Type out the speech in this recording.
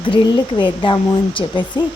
గ్రిల్కి వేద్దాము అని చెప్పేసి.